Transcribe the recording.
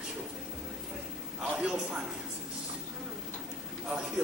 Children. I'll heal finances. I'll heal.